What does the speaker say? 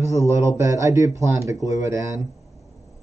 A little bit. I do plan to glue it in.